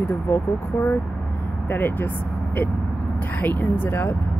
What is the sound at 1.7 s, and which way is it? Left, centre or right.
Speech, left.